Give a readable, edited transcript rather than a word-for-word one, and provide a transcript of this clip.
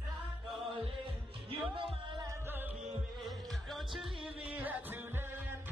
Darling, you know my life gonna be. Don't you leave me here today.